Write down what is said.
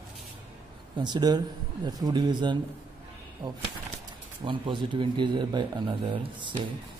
Consider the two division of one positive integer by another, say.